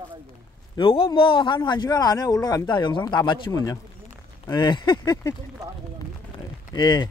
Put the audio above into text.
요거 뭐 한 1시간 안에 올라갑니다. 영상 다 마치면요. 예. 예.